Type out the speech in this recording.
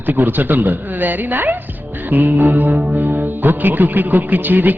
കുറിച്ചിട്ടുണ്ട്. Very nice. കൊക്കി കൊക്കി കൊക്കി ചിരി.